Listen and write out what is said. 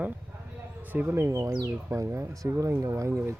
சிவலிங்கம் வாங்கி வைப்பாங்க. சிவலிங்கம் வாங்கி.